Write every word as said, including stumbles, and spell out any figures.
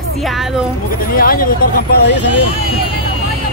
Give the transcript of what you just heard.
Demasiado. Como que tenía años de estar zampada ahí, señor.